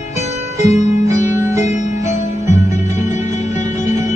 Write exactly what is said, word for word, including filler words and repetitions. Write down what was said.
(no speech)